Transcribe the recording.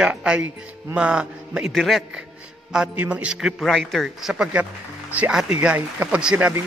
Ay ma-direct at yung mga scriptwriter, sapagkat si Ate Guy, kapag sinabing